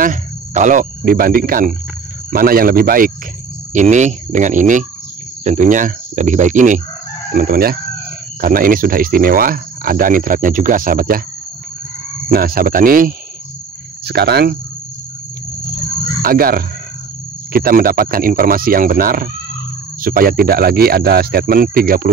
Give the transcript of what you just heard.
Kalau dibandingkan mana yang lebih baik, ini dengan ini, tentunya lebih baik ini teman-teman ya, karena ini sudah istimewa, ada nitratnya juga sahabat ya. Nah sahabat tani, sekarang agar kita mendapatkan informasi yang benar supaya tidak lagi ada statement 30